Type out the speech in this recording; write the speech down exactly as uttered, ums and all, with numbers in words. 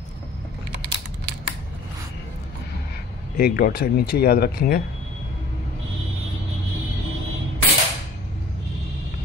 एक dot side नीचे याद रखेंगे।